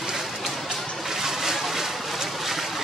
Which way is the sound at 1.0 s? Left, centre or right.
Centre.